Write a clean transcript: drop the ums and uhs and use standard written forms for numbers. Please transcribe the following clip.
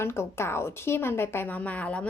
เก่าๆที่มันไปไปมาๆแล้ว